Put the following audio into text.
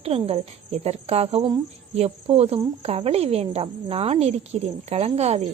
எதற்காகவும் எப்போதும் கவலை வேண்டாம். நான் இருக்கிறேன், கலங்காதே.